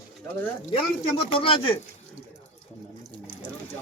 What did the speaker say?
280 Dorairaj.